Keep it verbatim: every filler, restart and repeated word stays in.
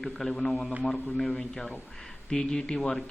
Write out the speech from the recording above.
కలిపిన వంద మార్కులు నిర్వహించారు. టీజీటీ వారికి.